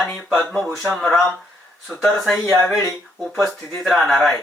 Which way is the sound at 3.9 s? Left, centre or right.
Centre.